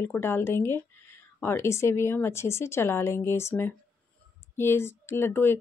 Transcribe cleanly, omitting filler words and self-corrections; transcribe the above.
को डाल देंगे और इसे भी हम अच्छे से चला लेंगे। इसमें ये लड्डू एक।